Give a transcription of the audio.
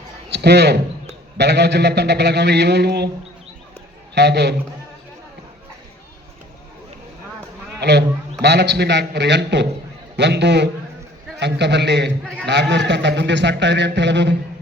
Score Belagavi ಜಿಲ್ಲಾ ತಂಡ ಬೆಳಗಾವಿ 7 ಹಾಗೂ ಹಲೋ ಮಹಾಲಕ್ಷ್ಮಿ ನಾಗನೂರು 8. 1 ಅಂಕದಲ್ಲಿ ನಾಗನೂರು ತಂಡ ಮುಂದೆ ಸಾಗ್ತಾ ಇದೆ ಅಂತ ಹೇಳ್ಬೋದು.